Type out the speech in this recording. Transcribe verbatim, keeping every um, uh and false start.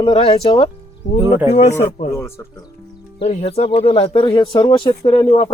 Colour आहे ह्याच्यावर पूर्ण पिवळट आहे. पिवळसर पण. पिवळसर कलर. तर ह्याचा बदल आहे. तर हे सर्व शेतकऱ्यांनी वापर.